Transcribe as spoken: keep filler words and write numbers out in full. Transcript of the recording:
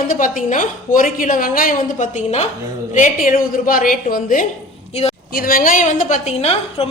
வந்து பார்த்தீங்கன்னா ஒரு கிலோ வெங்காயம் வந்து பார்த்தீங்கன்னா ரேட்டு எழுபது ரூபாய் ரேட்டு வந்து. இது இது வெங்காயம் வந்து பார்த்தீங்கன்னா ரொம்ப.